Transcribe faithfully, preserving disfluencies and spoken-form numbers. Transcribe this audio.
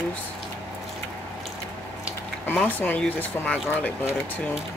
I'm also gonna use this for my garlic butter too.